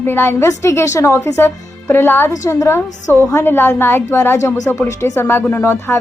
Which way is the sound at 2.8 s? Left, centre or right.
Left.